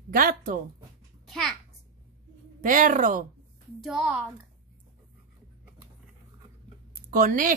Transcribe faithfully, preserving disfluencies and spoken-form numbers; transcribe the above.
Gato. Cat. Perro. Dog. Conejo.